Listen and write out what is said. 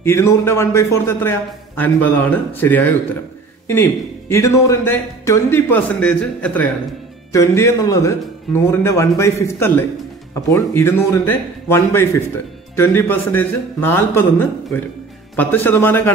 200-ന്റെ 1/4 എത്രയാ? 50 ശരിയായ ഉത്തരം. ഇനിയും 200-ന്റെ 20% എത്രയാണ്? 20 എന്നുള്ളത് 100-ന്റെ 1/5 അല്ലേ? അപ്പോൾ 200-ന്റെ 1/5 20% 40 എന്ന് വരും. 10%